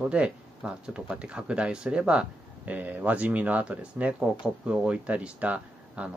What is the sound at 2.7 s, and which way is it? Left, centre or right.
Speech, right.